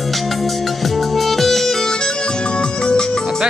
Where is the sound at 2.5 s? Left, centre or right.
Left.